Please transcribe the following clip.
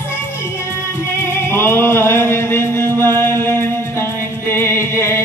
ओ हर दिन Valentine day.